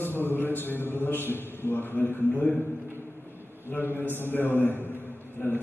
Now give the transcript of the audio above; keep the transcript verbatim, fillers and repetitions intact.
Gospodo, dobro večer i dobrodošli u ovako velikom broju. Drago mi je da sam deo ove prelepe.